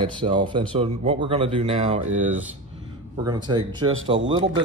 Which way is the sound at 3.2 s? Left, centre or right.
Centre.